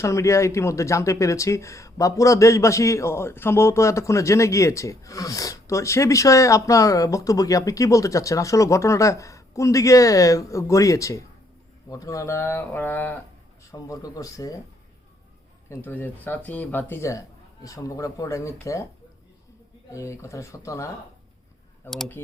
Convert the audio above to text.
Media ইতিমধ্যে জানতে পেরেছি বা পুরো দেশবাসী সম্ভবত এতক্ষণে জেনে গিয়েছে। তো সে বিষয়ে আপনার বক্তব্য কি? আপনি কি বলতে চাচ্ছেন? আসলে ঘটনাটা কোন দিকে গড়িয়েছে? ঘটনাটা ওরা সম্পর্ক করছে, কিন্তু ওই যে চাচি ভাতিজা এই সম্পর্কটা পুরোটাই মিথ্যা, এই কথাটা সত্য না। এবং কি।